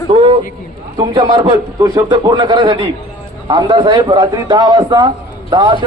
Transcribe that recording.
तो तुमच्या मार्फत तो शब्द पूर्ण करण्यासाठी आमदार साहेब रात्री 10 वाजता 10 ते.